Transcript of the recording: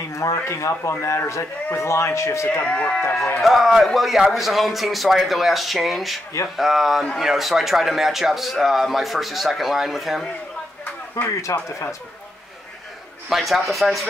Marking up on that, or is it with line shifts it doesn't work that way? Well, yeah, I was a home team, so I had the last change. Yep. So I tried to match up my first and second line with him. Who are your top defensemen? My top defenseman?